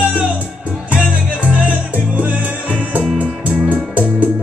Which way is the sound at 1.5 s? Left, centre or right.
Right.